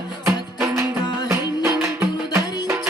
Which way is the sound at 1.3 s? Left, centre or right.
Right.